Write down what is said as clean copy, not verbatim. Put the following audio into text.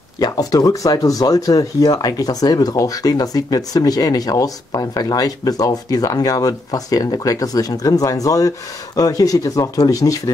Ja, auf der Rückseite sollte hier eigentlich dasselbe draufstehen. Das sieht mir ziemlich ähnlich aus beim Vergleich, bis auf diese Angabe, was hier in der Collector's Edition drin sein soll. Hier steht jetzt natürlich nicht für den